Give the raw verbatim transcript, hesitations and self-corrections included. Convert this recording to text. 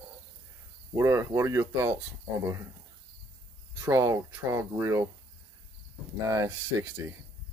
What are what are your thoughts on the Traw Char Grill nine sixty?